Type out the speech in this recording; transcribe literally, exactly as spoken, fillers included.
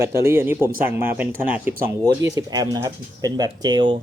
บตเตอรี่อันนี้ผมสั่งมาเป็นขนาด สิบสอง โวลต์ ยี่สิบ แอมป์นะครับ เป็นแบบเจล